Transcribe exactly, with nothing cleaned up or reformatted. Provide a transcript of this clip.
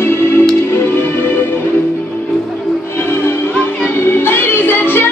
Ladies and gentlemen.